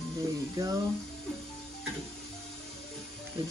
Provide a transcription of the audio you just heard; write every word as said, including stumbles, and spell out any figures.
There you go.